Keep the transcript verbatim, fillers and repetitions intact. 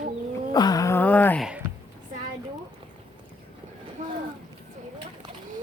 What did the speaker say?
อ้าย ซาดุ